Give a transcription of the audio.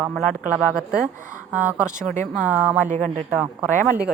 നമ്മൾ അടുക്കള ഭാഗത്ത് കുറച്ചും കൂടി മല്ലിക ഉണ്ട് കേട്ടോ. കുറേ മല്ലിക.